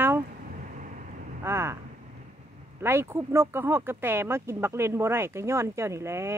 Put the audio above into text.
ວ ໄລ່ຄຸບນົກກະຮອກກະແຕມາກິນບັກເລັ່ນບໍ່ໄດ້ ກໍຍ້ອນເຈົ້ານີ້ແຫຼ